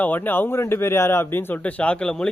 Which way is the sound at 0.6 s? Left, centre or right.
Left.